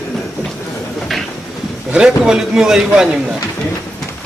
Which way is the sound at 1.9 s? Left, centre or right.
Centre.